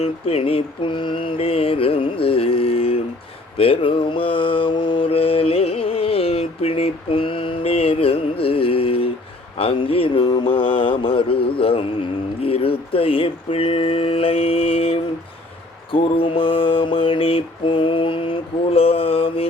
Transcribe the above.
பிணிப்புண்டிருந்து பெருமாவுரலில் பிணிப்புண்டிருந்து அங்கிருமாமருதம் இருத்த பிள்ளை குருமாமணி பூண் குலாவி.